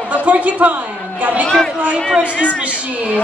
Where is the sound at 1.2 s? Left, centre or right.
Right.